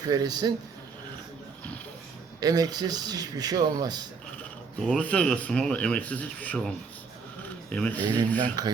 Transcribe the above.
Verilsin. Emeksiz hiçbir şey olmaz. Doğru söylüyorsun baba. Emeksiz hiçbir şey olmaz. Emeksiz Elimden.